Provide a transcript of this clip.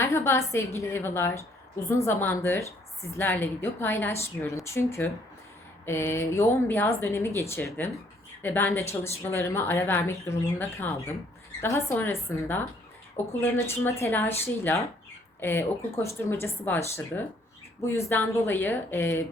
Merhaba sevgili Evalar. Uzun zamandır sizlerle video paylaşmıyorum. Çünkü yoğun bir yaz dönemi geçirdim ve ben de çalışmalarıma ara vermek durumunda kaldım. Daha sonrasında okulların açılma telaşıyla okul koşturmacası başladı. Bu yüzden dolayı